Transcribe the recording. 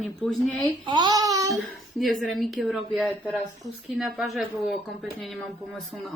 Dni później. Ja z Remikiem robię teraz kuski na parze, bo kompletnie nie mam pomysłu na